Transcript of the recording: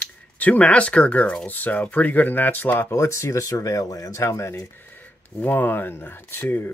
2 Massacre Girls, so pretty good in that slot. But let's see the Surveil lands. How many? 1, 2,